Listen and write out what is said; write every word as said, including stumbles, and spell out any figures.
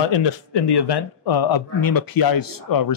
In the, in the event uh, of NEMA P I's uh,